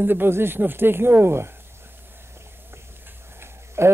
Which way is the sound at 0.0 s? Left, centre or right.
Right.